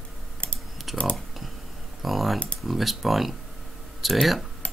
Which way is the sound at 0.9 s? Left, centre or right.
Centre.